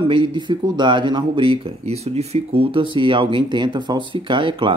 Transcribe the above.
Também de dificuldade na rubrica. Isso dificulta se alguém tenta falsificar, é claro.